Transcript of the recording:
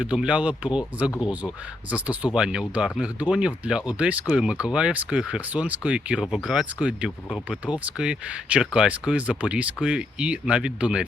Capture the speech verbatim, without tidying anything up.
Повідомляла про загрозу застосування ударних дронів для Одеської, Миколаївської, Херсонської, Кіровоградської, Дніпропетровської, Черкаської, Запорізької і навіть Донецької.